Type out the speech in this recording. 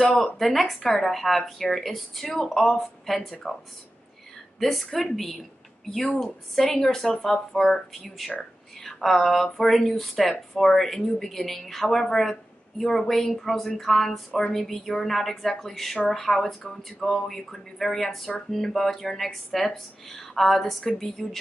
So the next card I have here is Two of Pentacles. This could be you setting yourself up for future, for a new step, for a new beginning. However, you're weighing pros and cons, or maybe you're not exactly sure how it's going to go. You could be very uncertain about your next steps. This could be you